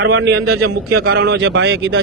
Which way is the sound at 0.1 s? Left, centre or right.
Right.